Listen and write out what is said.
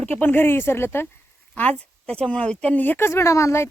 पण घरी विसरले तर आज, त्याच्यामुळे त्यांनी एकच विडा मानलाय.